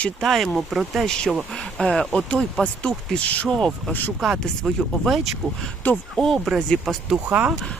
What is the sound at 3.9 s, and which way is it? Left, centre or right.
Speech, left.